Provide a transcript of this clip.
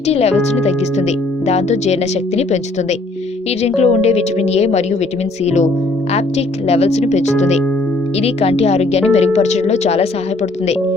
Levels ను తగ్గిస్తుంది. దాంతో జీర్ణశక్తిని పెంచుతుంది. ఈ డ్రింక్ లో ఉండే విటమిన్ ఏ మరియు విటమిన్ సిలు ఆప్టిక్ లెవెల్స్ ను పెంచుతుంది. ఇది కంటి ఆరోగ్యాన్ని మెరుగుపరచడంలో చాలా సహాయపడుతుంది.